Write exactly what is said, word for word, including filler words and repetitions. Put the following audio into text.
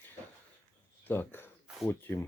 Так, потім.